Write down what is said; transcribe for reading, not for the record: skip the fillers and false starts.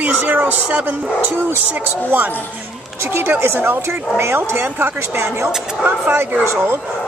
07261. Chiquito is an altered male tan Cocker Spaniel, about 5 years old.